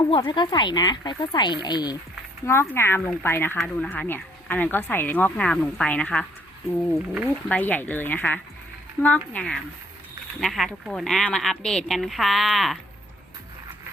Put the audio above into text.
วัวไฟก็ใส่นะไฟก็ใส่ไอ้งอกงามลงไปนะคะ ดูนะคะ เนี่ย อันนั้นก็ใส่งอกงามลงไปนะคะดูหูใบใหญ่เลยนะคะ งอกงาม นะคะ ทุกคนมาอัปเดตกันค่ะ